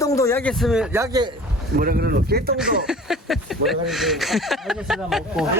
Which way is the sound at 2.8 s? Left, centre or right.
Centre.